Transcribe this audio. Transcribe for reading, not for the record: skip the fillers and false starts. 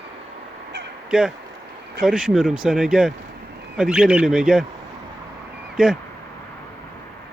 Gel. Karışmıyorum sana, gel. Hadi gel elime, gel. Gel.